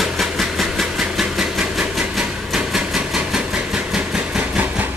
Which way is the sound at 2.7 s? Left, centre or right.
Centre.